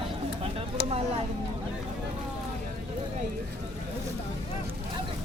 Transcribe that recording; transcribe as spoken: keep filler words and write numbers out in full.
Pandharpur.